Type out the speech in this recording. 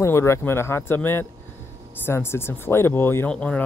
I would recommend a hot tub mat. Since it's inflatable, you don't want it